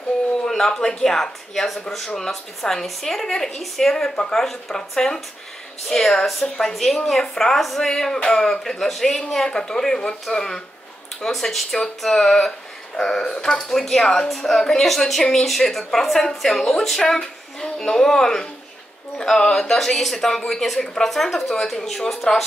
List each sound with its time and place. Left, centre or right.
0.5 s a woman's voice: centre
3.9 s a woman's voice: centre
14.3 s a woman's voice: centre